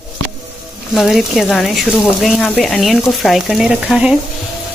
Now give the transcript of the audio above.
मगरिब की अज़ानें शुरू हो गई। यहाँ पे अनियन को फ्राई करने रखा है।